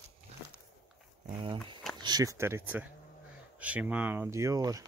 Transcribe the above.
Šifterice Shimano Deore.